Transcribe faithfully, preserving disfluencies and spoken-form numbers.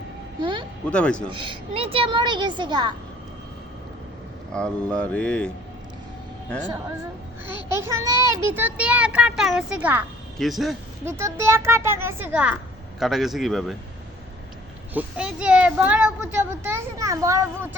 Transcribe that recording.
হুম। কোথায় পাইছো? নিচে মরে গেছে গা। আল্লাহ রে, হ্যাঁ। এখানে ভিতর দিয়ে কাটা গেছে গা। কি হয়েছে? ভিতর দিয়ে কাটা গেছে গা। কাটা গেছে কিভাবে? এই যে বড় প্রজাপতি আছে না, বড়।